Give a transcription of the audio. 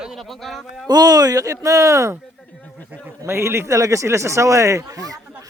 Uy, akit na. Mahilig talaga sila sa sawa eh.